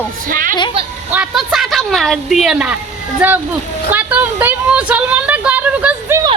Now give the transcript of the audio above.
অত চাটা মার দিয়ে না, কত মুসলমানরা গরুর গোশ দিব।